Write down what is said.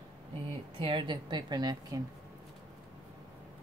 Tear the paper napkin.